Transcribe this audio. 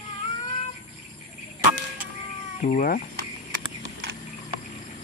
2.